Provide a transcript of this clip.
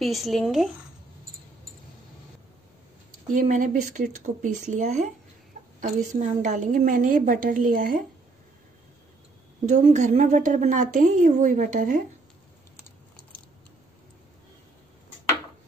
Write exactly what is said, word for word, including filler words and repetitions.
Piece लेंगे। ये मैंने बिस्किट को पीस लिया है। अब इसमें हम डालेंगे, मैंने ये बटर लिया है, जो हम घर में बटर बनाते हैं ये वही बटर है।